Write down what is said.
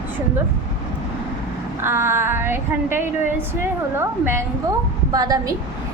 সুন্দর। আর এখানটাই রয়েছে হলো ম্যাঙ্গো বাদামি।